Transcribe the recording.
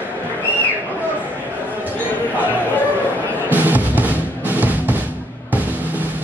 (no speech)